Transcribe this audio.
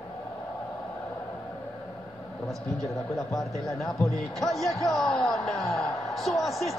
Prova a spingere da quella parte il Napoli, Callejon su assist.